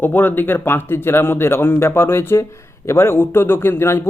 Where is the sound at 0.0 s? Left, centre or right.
Left.